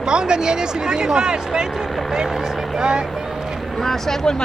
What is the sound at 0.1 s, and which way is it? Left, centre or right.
Speech, right.